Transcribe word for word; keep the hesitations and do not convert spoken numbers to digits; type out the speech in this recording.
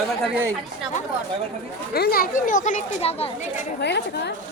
আমি আছি, ওখানে একটা জায়গা আছে। হয়ে গেছে খাওয়া?